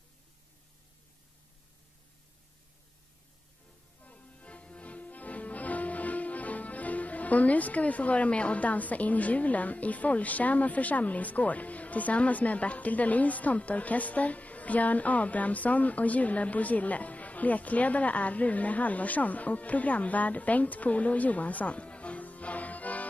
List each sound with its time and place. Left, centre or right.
4.0 s music: left